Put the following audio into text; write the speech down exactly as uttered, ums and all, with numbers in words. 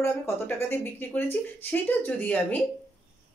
আমি কত টাকা দিয়ে বিক্রি করেছি সেইটা যদি আমি।